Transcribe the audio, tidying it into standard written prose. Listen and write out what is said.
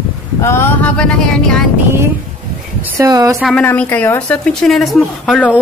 Oh, haba na hair ni Andy. So, sama namin kayo. So, may tsinelas mo. Hello.